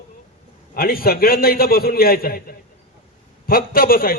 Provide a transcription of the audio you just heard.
आणि सगळ्यांना इथं बसून घ्यायचं आहे, फक्त बसायचं.